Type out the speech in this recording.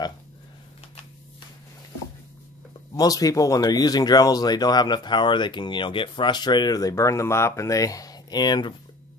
Most people, when they're using Dremels and they don't have enough power, they can, you know, get frustrated or they burn them up, and